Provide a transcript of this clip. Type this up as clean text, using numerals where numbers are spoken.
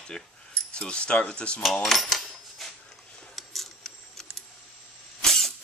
So we'll start with the small one.